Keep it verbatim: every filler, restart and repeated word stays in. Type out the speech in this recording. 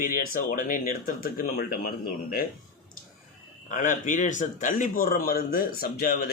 பீரியட்ஸை உடனே நிறுத்துறதுக்கு நம்மள்ட்ட மருந்து உண்டு. ஆனால் பீரியட்ஸை தள்ளி போடுற மருந்து சப்ஜா விதை.